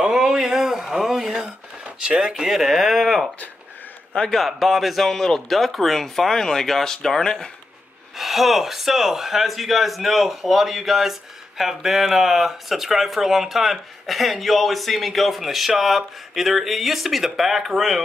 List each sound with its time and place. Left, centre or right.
0.0 s a sound: centre
2.0 s speech: centre
2.4 s speech: centre
4.5 s speech: centre
8.2 s speech: centre